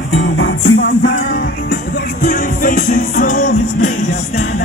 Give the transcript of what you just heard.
Those pretty faces always made you stand.